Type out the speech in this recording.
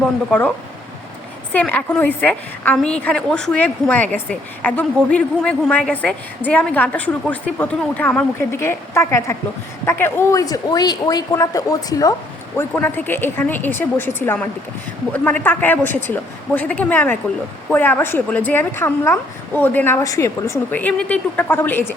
বন্ধ করো। সেম এখন হয়েছে, আমি এখানে ও শুয়ে ঘুমায় গেছে, একদম গভীর ঘুমে ঘুমায় গেছে। যে আমি গানটা শুরু করছি, প্রথমে উঠে আমার মুখের দিকে তাকায় থাকলো, তাকে ওই যে ওই ওই কোনাতে ও ছিল, ওই কোনা থেকে এখানে এসে বসেছিল আমার দিকে, মানে তাকায় বসেছিল, বসে থেকে ম্যা ম্যা করলো, করে আবার শুয়ে পড়লো। যে আমি থামলাম, ও দেন আবার শুয়ে পড়লো। শুরু করে এমনিতেই টুকটাক কথা বলে। এই যে।